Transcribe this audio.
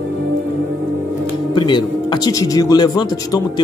Primeiro, a ti te digo, levanta-te, toma o teu